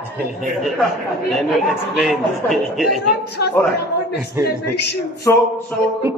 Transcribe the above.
Then we'll explain. They don't trust their own explanation. So.